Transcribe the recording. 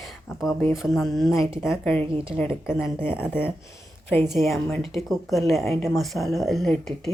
അപ്പോൾ ബീഫ് നന്നായിട്ട് ഇതാ കഴുകിയിട്ട് എടുക്കുന്നുണ്ട്. അത് ഫ്രൈ ചെയ്യാൻ വേണ്ടിയിട്ട് കുക്കറിൽ അതിന്റെ മസാല എല്ലാം ഇട്ടിട്ട്.